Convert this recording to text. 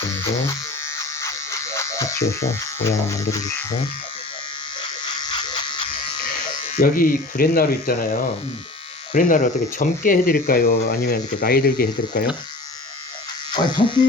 정도 터치해서 모양을 만들어 주시고, 여기 구렛나루 있잖아요. 구렛나루 어떻게 젊게 해드릴까요? 아니면 이렇게 나이 들게 해드릴까요? 아니, 젊게.